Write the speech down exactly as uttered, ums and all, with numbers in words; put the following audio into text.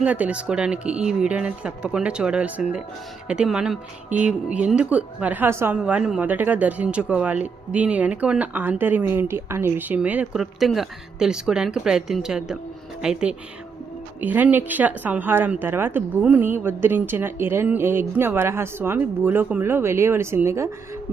తెలుసుకోవడానికి ఈ వీడియో అనేది తప్పకుండా చూడవలసిందే. అయితే మనం ఈ ఎందుకు వరాహస్వామి వారిని మొదటగా దర్శించుకోవాలి, దీని వెనుక ఉన్న ఆంతర్యం ఏంటి అనే విషయం మీద క్లుప్తంగా తెలుసుకోవడానికి ప్రయత్నించేద్దాం. అయితే హిరణ్యాక్ష సంహారం తర్వాత భూమిని ఉద్ధరించిన హిరణ్య యజ్ఞ వరాహస్వామి భూలోకంలో వెలియవలసిందిగా.